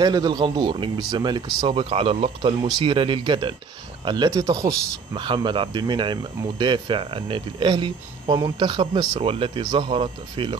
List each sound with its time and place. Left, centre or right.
0.0 s speech: centre